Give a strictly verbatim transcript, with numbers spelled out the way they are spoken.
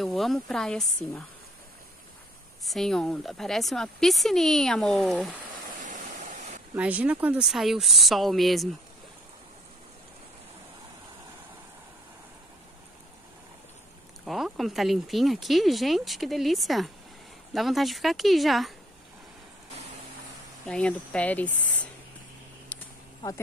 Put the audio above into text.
Eu amo praia assim, ó. Sem onda. Parece uma piscininha, amor. Imagina quando sair o sol mesmo. Ó, como tá limpinho aqui, gente, que delícia. Dá vontade de ficar aqui já. Prainha do Pérez. Ó, tem